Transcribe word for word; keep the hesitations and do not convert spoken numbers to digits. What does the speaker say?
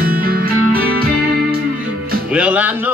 Well, I know.